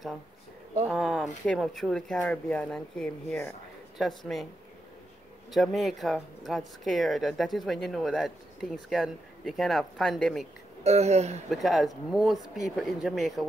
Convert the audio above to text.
Oh. Came up through the Caribbean and came here. Trust me, Jamaica got scared. And that is when you know that you can have pandemic. Because most people in Jamaica